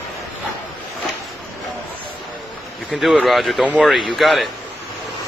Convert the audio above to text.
You can do it, Roger. Don't worry. You got it.